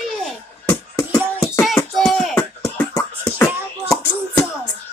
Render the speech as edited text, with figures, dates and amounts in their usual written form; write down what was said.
Video tractor. Cowboy.